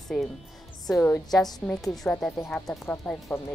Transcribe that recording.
Same. So just making sure that they have the proper information.